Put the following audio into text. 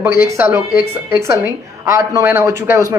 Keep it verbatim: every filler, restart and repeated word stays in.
लगभग एक साल हो एक, एक साल नहीं आठ नौ महीना हो चुका है, उसमें।